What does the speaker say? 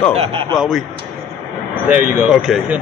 Oh, well, we... There you go. Okay.